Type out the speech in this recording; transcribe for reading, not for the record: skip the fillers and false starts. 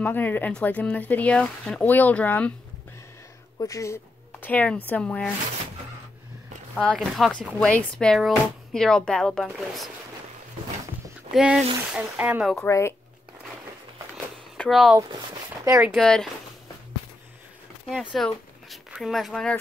I'm not going to inflate them in this video. An oil drum, which is tearing somewhere. Like a toxic waste barrel. These are all battle bunkers. Then an ammo crate. They're all very good. Yeah, so pretty much my Nerf.